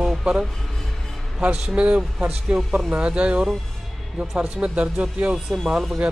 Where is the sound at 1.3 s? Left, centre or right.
Centre.